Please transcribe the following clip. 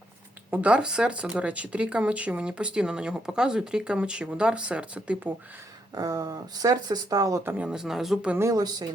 Удар в серце, до речі, трійка мечів. Мені постійно на нього показують трійка мечів. Удар в серце. Типу, серце стало, там, я не знаю, зупинилося.